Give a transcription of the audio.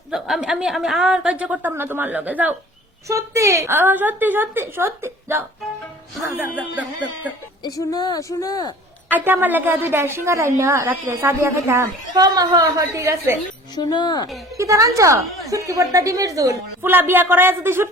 যাও, আমি আমি আমি আর কার্য করতাম না তোমার লগে, যাও। সত্যি? সত্যি সত্যি সত্যি, যাও যাও, যাও, যাও, যাও, যাও, যাও। শোনা শোনা। আচ্ছা, আমার লাগে দুইটা সিঙ্গারা না রাত্রে চা দিয়া খাইতাম। হ মা, হ হ, ঠিক আছে। শোনা। কি তার আনছ? শুটকি ভর্তা, ডিমের ঝোল। ফুলা বিয়া করায় যদি।